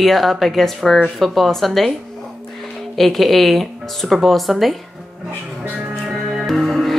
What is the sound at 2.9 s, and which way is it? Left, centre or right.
Speech, centre.